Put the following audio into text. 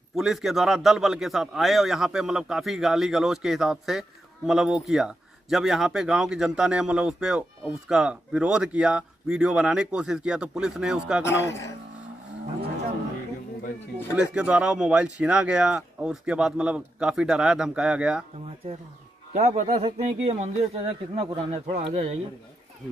Police के द्वारा दल बल के साथ आए और यहाँ पे मतलब काफ़ी गाली गलौज के हिसाब से मतलब वो किया। जब यहाँ पे गांव की जनता ने मतलब उस पर उसका विरोध किया, वीडियो बनाने की कोशिश किया, तो पुलिस ने उसका पुलिस के द्वारा वो मोबाइल छीना गया और उसके बाद मतलब काफ़ी डराया धमकाया गया। क्या बता सकते हैं कि ये मंदिर चाचा कितना पुराना है? थोड़ा आगे जाइए।